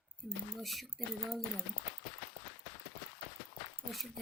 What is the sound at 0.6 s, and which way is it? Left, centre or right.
Speech, centre.